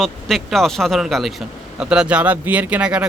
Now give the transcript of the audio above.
প্রত্যেকটা অসাধারণ কালেকশন। আপনারা যারা বিয়ের কেনাকাটা